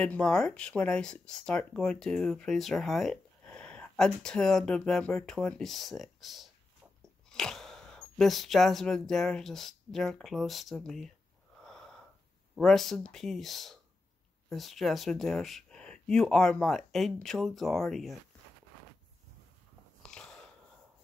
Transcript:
Mid-March when I start going to Fraser Heights until November 26th. Miss Jasmine Darish is there close to me. Rest in peace, Miss Jasmine Darish. You are my angel guardian.